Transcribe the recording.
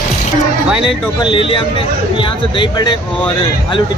Final token ले लिया हमने। यहाँ से दही बड़े और आलू।